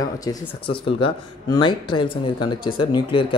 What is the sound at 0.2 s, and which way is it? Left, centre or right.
Speech, centre.